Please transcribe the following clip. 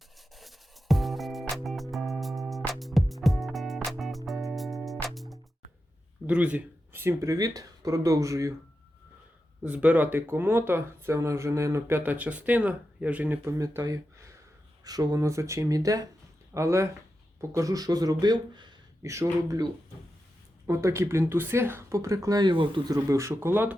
Друзі, всім привіт! Продовжую збирати комота. Це у нас вже, мабуть, п'ята частина. Я вже не пам'ятаю, що воно за чим іде. Але покажу, що зробив і що роблю. Отакі плінтуси поприклеював, тут зробив шоколадку.